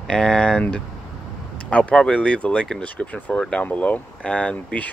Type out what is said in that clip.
And I'll probably leave the link in the description for it down below. And be sure